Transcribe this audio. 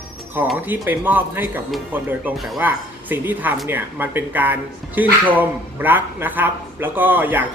ของที่ไปมอบให้กับลุงพลโดยตรงแต่ว่าสิ่งที่ทำเนี่ยมันเป็นการชื่นชมรักนะครับ แล้วก็อยาก